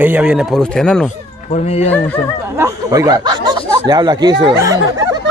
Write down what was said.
Ella viene por usted, nano. Por mí, ya no sé. Oiga, le habla aquí, su.